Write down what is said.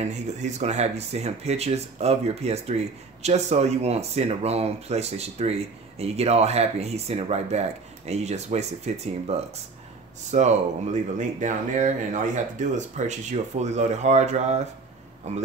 And he's going to have you send him pictures of your PS3 just so you won't send the wrong PlayStation 3 and you get all happy and he send it right back and you just wasted 15 bucks. So I'm gonna leave a link down there, and all you have to do is purchase you a fully loaded hard drive. I'm gonna